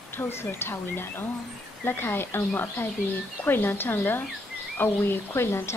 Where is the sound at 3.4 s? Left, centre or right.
Left.